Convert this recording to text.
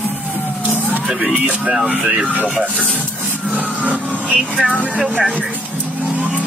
Gonna be eastbound City of Kilpatrick. Eastbound to Kilpatrick.